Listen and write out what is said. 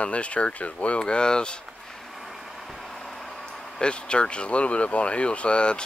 This church as well, guys. This church is a little bit up on the hillside.